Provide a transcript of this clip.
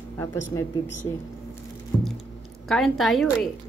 Tapos may Pepsi. Kain tayo eh.